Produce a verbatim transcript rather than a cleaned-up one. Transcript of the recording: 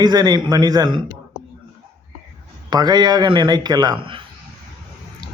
மனிதனை மனிதன் பகையாக நினைக்கலாம்.